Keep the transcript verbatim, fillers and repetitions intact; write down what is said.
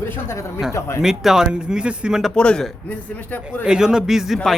থাকে তার মিটটা হয় না। মিটটা হয় না, নিচের সিমেন্টটা পড়ে যায়। নিচে সিমেন্টটা পড়ে। এই জন্য বিশ দিন পাই।